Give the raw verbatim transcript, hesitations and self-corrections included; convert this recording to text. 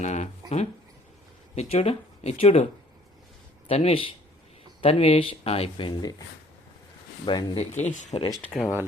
ఇచ్చుడు ఇచ్చుడు తన్వేష్ తన్వేష్ అయిపోయింది. బండికి రెస్ట్ కావాలి.